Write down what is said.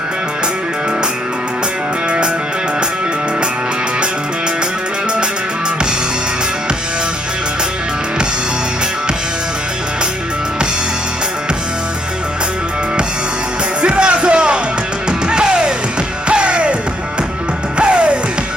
Всі разом! Гей! Гей! Гей!